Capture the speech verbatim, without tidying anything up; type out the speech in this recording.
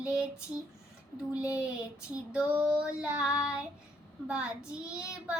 দুলেছি দুলেছি দোলায় বাজিয়ে।